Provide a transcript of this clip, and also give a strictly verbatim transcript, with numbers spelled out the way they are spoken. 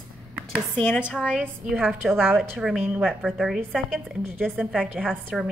To sanitize, you have to allow it to remain wet for thirty seconds, and to disinfect, it has to remain